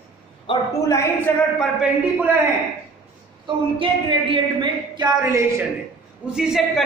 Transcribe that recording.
और two lines अगर perpendicular हैं तो उनके ग्रेडियंट में क्या रिलेशन है, उसी से।